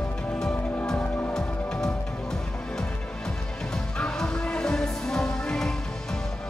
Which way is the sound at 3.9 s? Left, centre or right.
Centre.